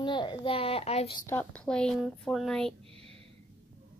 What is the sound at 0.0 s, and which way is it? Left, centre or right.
A child's voice, centre.